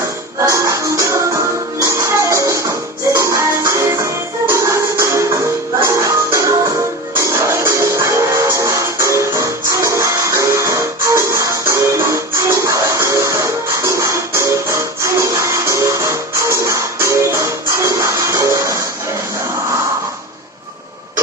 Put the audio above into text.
(no speech)